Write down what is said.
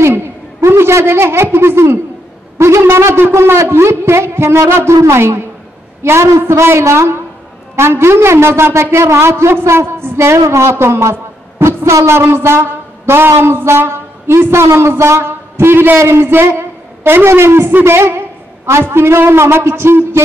Bu mücadele hepimizin. Bugün bana dokunma deyip de kenara durmayın. Yarın sırayla, yani diyorum ya, mezardakiler rahat yoksa sizlere rahat olmaz. Kutsallarımıza, doğamıza, insanımıza, TV'lerimize, en önemlisi de asimile olmamak için.